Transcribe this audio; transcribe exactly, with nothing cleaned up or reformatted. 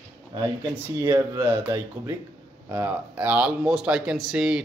Uh, you can see here uh, the eco brick. Uh, almost I can say.